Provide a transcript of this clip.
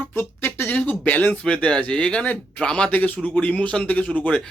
প্রত্যেকটা জিনিস খুব ব্যালেন্স ওয়েতে আছে। এখানে ড্রামা থেকে শুরু করে ইমোশন থেকে শুরু করে।